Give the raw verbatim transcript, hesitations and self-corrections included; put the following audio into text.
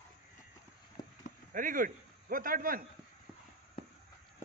Very good. Go third one.